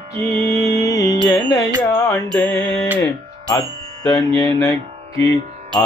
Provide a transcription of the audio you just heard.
எனையாண்டே அத்தன் எனக்கு.